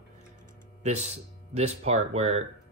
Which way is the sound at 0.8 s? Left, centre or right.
Right.